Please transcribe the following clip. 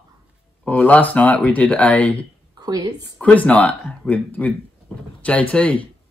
Well, last night we did a quiz night with JT.